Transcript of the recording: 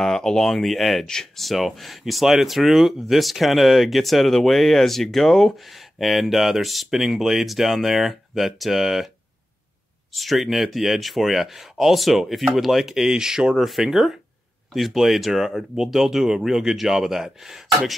along the edge. So you slide it through, this kind of gets out of the way as you go, and there's spinning blades down there that straighten out the edge for you. Also, if you would like a shorter finger, these blades they'll do a real good job of that. So make sure